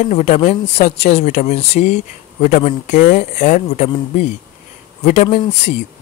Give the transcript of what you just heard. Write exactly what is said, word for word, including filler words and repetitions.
Vitamins such as vitamin C, vitamin K and vitamin B. Vitamin C.